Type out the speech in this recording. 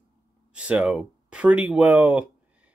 So pretty well.